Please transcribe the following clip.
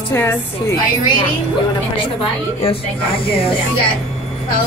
Are you ready? You want to push the button? Yes, I guess. You got.